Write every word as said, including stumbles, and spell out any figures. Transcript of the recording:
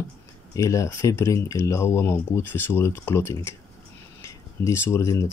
إلى فيبرين اللي هو موجود في صورة clotting. دي صورة النتيجة.